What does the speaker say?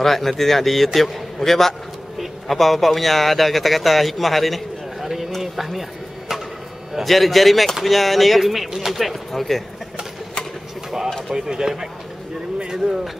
Alright, nanti tengok di YouTube. Okey, Pak. Apa Bapak punya ada kata-kata hikmah hari ini? Hari ini tahniah. Jerry Mac punya ni kan? Jerry Mac punya efek. Okey. Apa itu Jerry Mac? Jerry Mac itu.